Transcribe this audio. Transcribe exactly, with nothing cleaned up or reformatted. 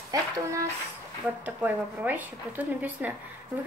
Это у нас вот такой вопросик. И тут написано: вы.